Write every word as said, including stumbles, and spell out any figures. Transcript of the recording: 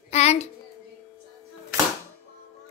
And.